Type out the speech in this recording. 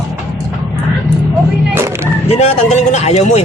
Hindi na, tanggalin ko na. Ayaw mo eh.